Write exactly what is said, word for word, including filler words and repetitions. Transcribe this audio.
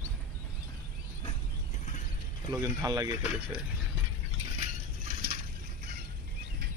লোকজন ধান লাগিয়ে ফেলেছে।